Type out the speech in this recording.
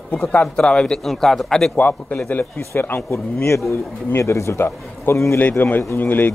Pour que cadre de travail bi un cadre adéquat pour que les élèves puissent faire encore mieux de résultats. Kon ñu ngi lay.